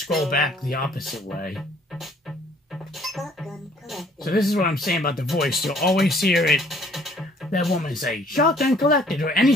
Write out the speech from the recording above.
Scroll back the opposite way. Shotgun collected. So this is what I'm saying about the voice. You'll always hear it, that woman say, shotgun collected, or any.